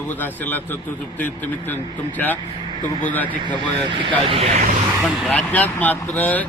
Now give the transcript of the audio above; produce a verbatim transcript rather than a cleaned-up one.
टरबूज असेल तर तु- तु- तुम्ही तुमच्या टरबुजाची, खरबुजाची काळजी घ्या. पण राज्यात मात्र.